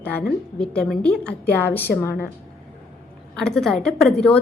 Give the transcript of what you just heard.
കിട്ടാനും vitamin D അത്യാവശ്യമാണ്. അടുത്തതായിട്ട് പ്രതിരോധ.